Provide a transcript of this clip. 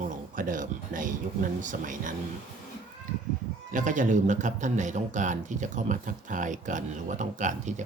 หลวงพ่อเดิมในยุคนั้นสมัยนั้น แล้วก็อย่าลืมนะครับท่านไหนต้องการที่จะเข้ามาทักทายกัน หรือว่าต้องการที่จะ